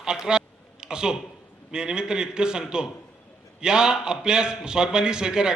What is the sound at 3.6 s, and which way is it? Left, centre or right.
A man's voice, centre.